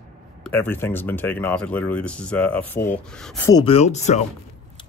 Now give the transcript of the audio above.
Everything's been taken off. It literally, this is a full build. So.